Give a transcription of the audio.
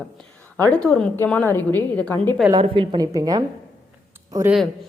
அடுத்து ஒரு முக்கியமான அறிகுறி, இதை கண்டிப்பாக எல்லோரும் ஃபீல் பண்ணியிருப்பீங்க. ஒரு